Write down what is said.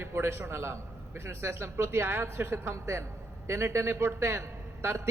পড়ে শোনালাম। বিষ্ণু ইসলাম প্রতি আয়াত শেষে থামতেন, টেনে টেনে পড়তেন। তার।